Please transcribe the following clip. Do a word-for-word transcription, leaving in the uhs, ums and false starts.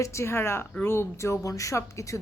চেহারা, রূপ, যৌবন সবকিছু।